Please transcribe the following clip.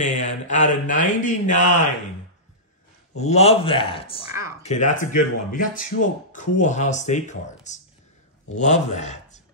Man out of 99. Love that. Wow. Okay, that's a good one. We got two cool Ohio State cards. Love that.